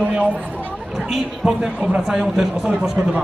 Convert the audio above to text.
Ją i potem obracają też osoby poszkodowane.